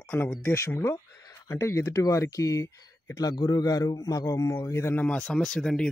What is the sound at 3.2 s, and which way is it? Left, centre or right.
A man's voice, left.